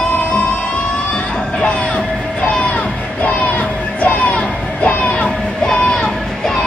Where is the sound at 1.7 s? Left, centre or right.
Left.